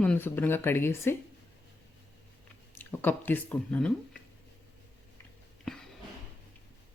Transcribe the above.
ముందు శుభ్రంగా కడిగేసి ఒక కప్ తీసుకుంటున్నాను.